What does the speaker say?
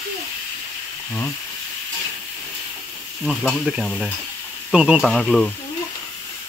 Lam de khe bo le. Tong tong tang aklo.